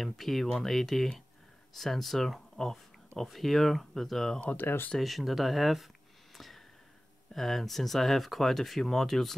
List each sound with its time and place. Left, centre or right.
0.0 s speech: centre
4.6 s speech: left
4.9 s speech: centre
6.3 s a sound: centre
7.3 s speech: centre